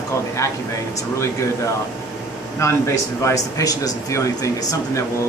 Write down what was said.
Called the AccuVein. It's a really good non-invasive device. The patient doesn't feel anything. It's something that will